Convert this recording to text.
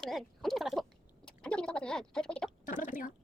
엄청난 선글라스고 안 되어 있는 선글라스는 다들 갖고 있겠죠? 자, 마지막으로.